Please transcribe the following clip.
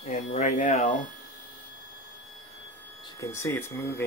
And right now, as you can see, it's moving.